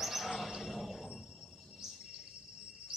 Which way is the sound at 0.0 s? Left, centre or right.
Centre.